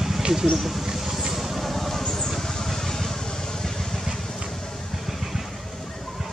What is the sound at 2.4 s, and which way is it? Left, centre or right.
Vehicle, centre.